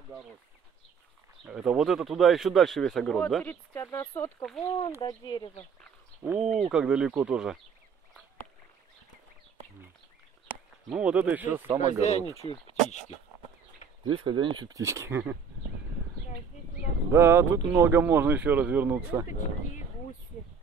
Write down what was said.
Это вот это туда еще дальше весь огород, вот да? 31 сотка, вон до дерева. У, как далеко тоже. Ну вот это еще сам огород. Хозяйничают птички. Здесь хозяйничают птички. Да, тут много можно еще развернуться. Уточки и гуси.